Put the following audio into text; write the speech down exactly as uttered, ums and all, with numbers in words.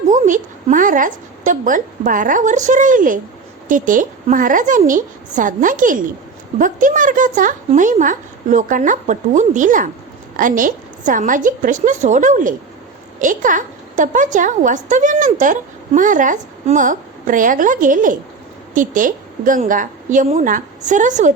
भूमीत महाराज तब्बल बारा वर्ष राहिले. तिथे महाराजांनी साधना केली. भक्तिमार्गाचा महिमा लोकांना पटवून दिला. अनेक सामाजिक प्रश्न सोडवले. एका तपाच्या वास्तव्यानंतर महाराज मग प्रयागला गेले. तिथे गंगा, यमुना, सरस्वती.